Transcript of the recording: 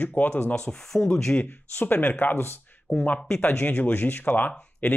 De cotas, nosso fundo de supermercados com uma pitadinha de logística lá. Ele